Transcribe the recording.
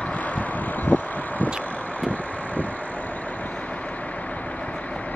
(no speech)